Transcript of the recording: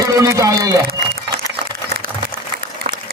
कडून इथं आलेले आहे.